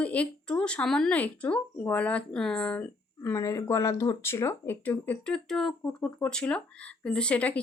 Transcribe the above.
একটু সামান্য একটু গলা মানে গলা ধরছিল, একটু একটু একটু কুটকুট করছিল, কিন্তু সেটা।